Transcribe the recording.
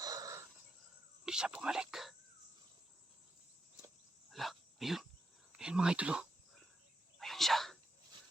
Hindi siya bumalik. Ala, ayun. Ayun mga idol oh. Ayun siya.